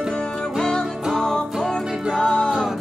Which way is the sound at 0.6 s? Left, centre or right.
Centre.